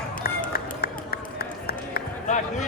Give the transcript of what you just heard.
Так, ну.